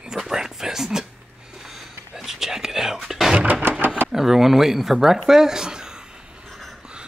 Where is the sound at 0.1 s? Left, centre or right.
Centre.